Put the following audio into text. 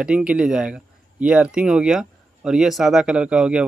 Lighting के लिए जाएगा। ये अर्थिंग हो गया और ये सादा कलर का हो गया।